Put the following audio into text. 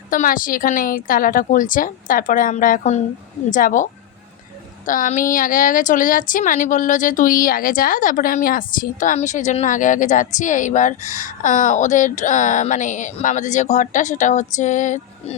তো মাসি এখানে এই তালাটা খুলছে, তারপরে আমরা এখন যাব। তো আমি আগে আগে চলে যাচ্ছি, মানি বললো যে তুই আগে যা, তারপরে আমি আসছি। তো আমি সেই জন্য আগে আগে যাচ্ছি। এইবার ওদের মানে আমাদের যে ঘরটা সেটা হচ্ছে।